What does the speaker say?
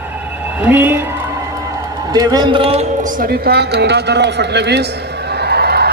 मी Devendra Sarita Gangadharrao Fadnavis.